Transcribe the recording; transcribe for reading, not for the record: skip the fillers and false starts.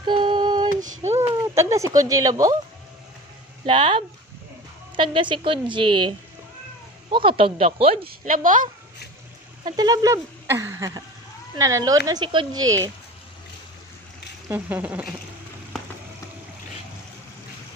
Koji. Oh, tagda si Koji labo? Lab? Tagda si Koji. O katagda Koji. Labo? Ate lab lab. Nanaload na si Koji.